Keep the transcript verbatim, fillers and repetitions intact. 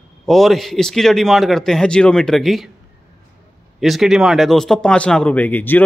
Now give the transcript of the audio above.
और इसकी जो डिमांड करते हैं जीरो मीटर की, इसकी डिमांड है दोस्तों पाँच लाख रुपए की। जीरो।